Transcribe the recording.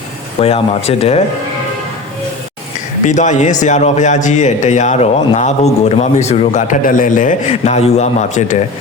ဝယ်ရမှာဖြစ်တယ်။ ပြီးသွားရင် ဆရာတော်ဘုရားကြီးရဲ့တရားတော် ၅ ပုဒ်ကို ဓမ္မမိတ်ဆွေတို့က ထပ်တလဲလဲနာယူရမှာဖြစ်တယ်။